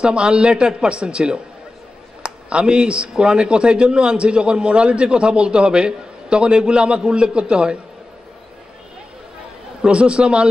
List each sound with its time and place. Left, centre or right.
0.0 s speech: right
9.8 s speech: right